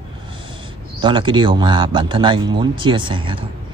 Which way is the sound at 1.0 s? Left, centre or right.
Centre.